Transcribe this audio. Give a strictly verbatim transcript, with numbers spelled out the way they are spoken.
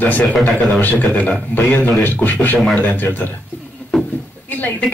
ಜಾಸ್ತಿ ಎಫರ್ಟ್ ಹಾಕೋದ್ ಅವಶ್ಯಕತೆ ಇಲ್ಲ. ಬೈಯೋದ್ ನೋಡಿ ಎಷ್ಟು ಖುಷಿ ಖುಷಿ ಮಾಡಿದೆ ಅಂತ ಹೇಳ್ತಾರೆ. ಇಲ್ಲ, ಇದಕ್ಕೆ.